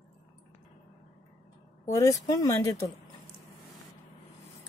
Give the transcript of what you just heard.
1 spoon மஞ்சத்தூள்.